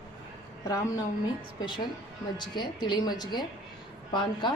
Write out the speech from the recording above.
Ramanavami special ಮಜ್ಜಿಗೆ, ತಿಳಿ ಮಜ್ಜಿಗೆ, ಪಾನಕ.